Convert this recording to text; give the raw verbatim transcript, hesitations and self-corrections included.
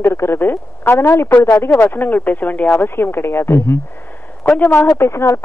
இருக்கிறது. அதனால் இப்பொழுது அதிக வசனங்கள் பேச வேண்டிய அவசியம் கிடையாது. கொஞ்சமாக பேசினால்.